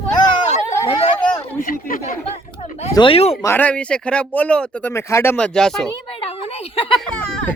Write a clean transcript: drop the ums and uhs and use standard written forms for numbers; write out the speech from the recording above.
જોયું, મારા વિશે ખરાબ બોલો તો તમે ખાડામાં જ જાશો. ઈ બેડા હું નહીં.